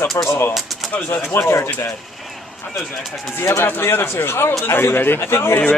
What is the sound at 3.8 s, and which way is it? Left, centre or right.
Speech, left.